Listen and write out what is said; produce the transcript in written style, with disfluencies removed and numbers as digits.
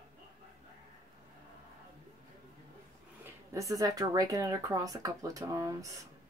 This is after raking it across a couple of times.